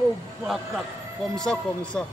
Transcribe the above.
Bwaka comme ça, comme ça.